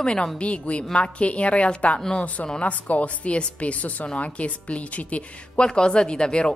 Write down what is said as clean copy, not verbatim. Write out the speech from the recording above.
O meno ambigui, ma che in realtà non sono nascosti e spesso sono anche espliciti, qualcosa di davvero